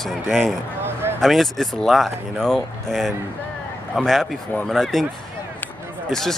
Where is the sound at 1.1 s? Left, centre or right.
Centre.